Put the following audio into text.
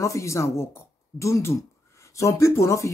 No fit use am work. Dum dum. Some people no fit.